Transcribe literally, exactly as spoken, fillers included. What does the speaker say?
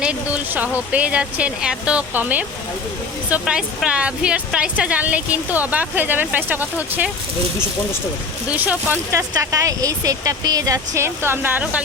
কানের দুল সহ পেয়ে যাচ্ছেন এত কমে। So price, viewers, প্রাইসটা জানলে কিন্তু অবাক হয়ে যাবেন। প্রাইসটা কত হচ্ছে? দুশো পঞ্চাশ টাকা। দুশো পঞ্চাশ টাকায় এই সেটটা পেয়ে যাচ্ছেন। তো আমরা আরও।